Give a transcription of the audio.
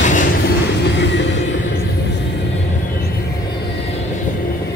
(no speech)